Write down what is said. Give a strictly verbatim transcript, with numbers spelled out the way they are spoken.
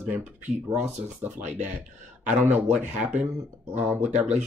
Pete Ross and stuff like that. I don't know what happened um, with that relationship.